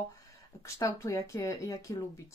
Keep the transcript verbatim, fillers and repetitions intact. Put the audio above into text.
kształtu, jakie, jakie lubicie.